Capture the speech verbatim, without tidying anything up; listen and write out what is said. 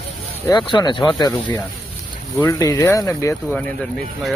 એકસો ને છોતેર રૂપિયા ગુલટી છે અને બેતું આની અંદર મિક્સમાં.